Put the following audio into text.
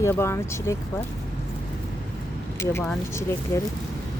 Yabani çilek var. Yabani çilekleri.